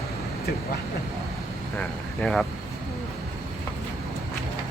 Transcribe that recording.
ถึงว่า เนี่ยครับ